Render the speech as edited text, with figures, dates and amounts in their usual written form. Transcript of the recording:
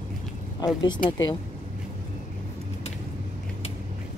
Harvest na tayo.